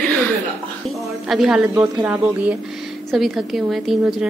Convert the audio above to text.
अभी हालत बहुत ख़राब हो गई है, सभी थके हुए हैं, 3 बज रहे हैं।